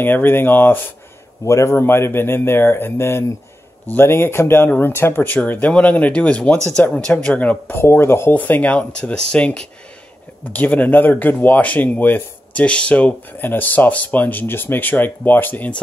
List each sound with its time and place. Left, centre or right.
0.0 s speech: left
1.4 s speech: left